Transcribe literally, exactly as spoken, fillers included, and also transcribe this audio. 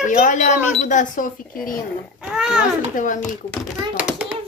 E olha o amigo da Sophie, que lindo. Mostra o teu amigo, pessoal.